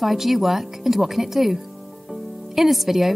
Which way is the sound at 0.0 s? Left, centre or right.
Centre.